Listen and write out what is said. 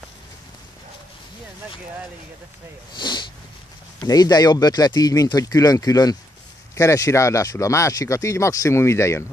Milyen megelégedett feje van. De ide jobb ötlet így, mint hogy külön-külön. Keresi ráadásul a másikat, így maximum ide jön.